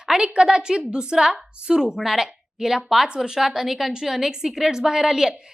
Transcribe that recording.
आणि कदाचित दुसरा सुरू होणार आहे. गेल्या 5 वर्षात अनेकांची अनेक सिक्रेट्स बाहेर आली आहेत.